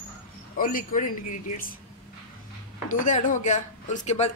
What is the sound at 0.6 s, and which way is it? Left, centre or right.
Speech, left.